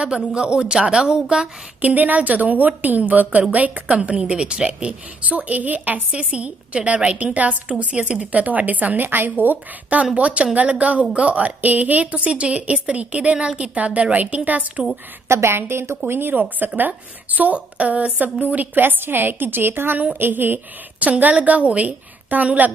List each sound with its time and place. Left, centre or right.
0.2 s speech: right
1.8 s a woman's voice: right
6.3 s a woman's voice: right
10.1 s a woman's voice: right
15.2 s a woman's voice: right
16.1 s speech: right
16.3 s speech: right
17.4 s a woman's voice: right
18.8 s a woman's voice: right
21.0 s a woman's voice: right